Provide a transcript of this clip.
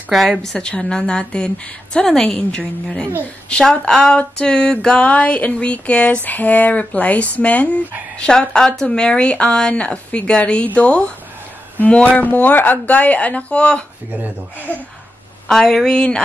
Subscribe sa channel natin. Sana nai-enjoy nyo rin. Shout out to Guy Enriquez Hair Replacement. Shout out to Mary Ann Figarido. More, more. Agay, anak ko. Figueredo. Irene.